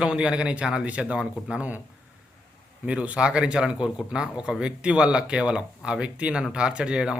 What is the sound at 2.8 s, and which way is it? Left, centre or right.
Speech, right.